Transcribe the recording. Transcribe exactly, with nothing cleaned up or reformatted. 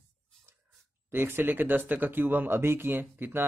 तो एक से लेकर दस तक का क्यूब हम अभी किए, कितना।